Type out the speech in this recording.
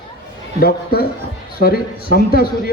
Doctor, sorry, Samta Surya.